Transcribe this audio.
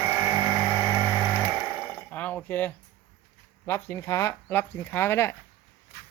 โอเค รับสินค้า รับสินค้าก็ได้